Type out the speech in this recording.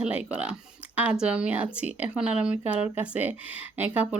সেলাই করা। আজও আমি আছি, এখন আর আমি কারোর কাছে কাপড়।